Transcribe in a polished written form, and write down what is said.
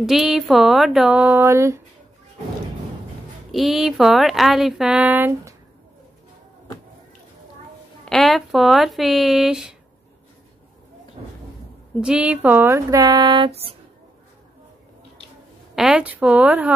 D for doll. E for elephant. F for fish. G for grapes. H for